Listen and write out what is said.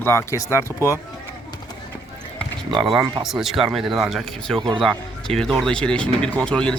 Kestiler topu. Şimdi aradan pasını çıkarmaya denedi ancak kimse yok orada. Çevirdi orada içeriye, şimdi bir kontrol geri.